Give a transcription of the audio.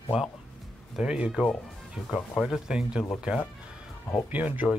Well, there you go. You've got quite a thing to look at. I hope you enjoyed.